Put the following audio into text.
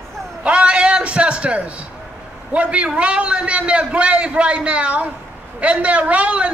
Our ancestors would be rolling in their grave right now, and they're rolling.